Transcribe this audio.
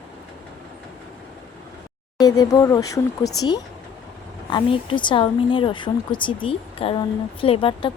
দিয়ে দেবো রসুন কুচি। আমি একটু চাউমিনে রসুন কুচি দিই, কারণ ফ্লেভারটা।